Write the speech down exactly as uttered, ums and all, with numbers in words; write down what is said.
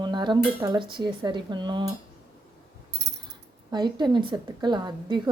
நரம்பு தளர்ச்சியை சரி பண்ணும். வைட்டமின் சத்துக்கள் அதிகம்.